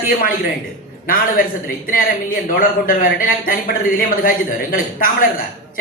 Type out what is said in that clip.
தீர்மானிக்கிறேன். 4 வருஷத்துல இத்தனாயிரம் million dollar கொண்டு வர எனக்கு தனிப்பட்ட ரீதியிலே வந்து காய்ச்சி தரும். எங்களுக்கு தமிழர் தான்.